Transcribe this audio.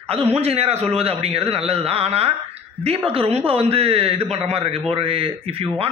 அதுவும் மூஞ்சிக்கு நேராக சொல்வது அப்படிங்கிறது நல்லது தான். ஆனால் தீபக் ரொம்ப வந்து இது பண்ணுற மாதிரி இருக்குது. இப்போ ஒரு if you want.